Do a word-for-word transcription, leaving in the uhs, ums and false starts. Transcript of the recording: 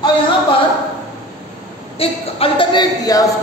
और यहाँ पर एक अल्टरनेट दिया उसको।